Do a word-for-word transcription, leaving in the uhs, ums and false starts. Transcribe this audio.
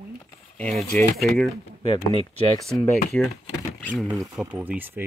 Anna Jay figure. We have Nick Jackson back here. Let me move a couple of these figures.